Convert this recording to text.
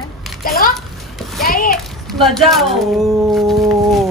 चलो क्या ये बजाओ।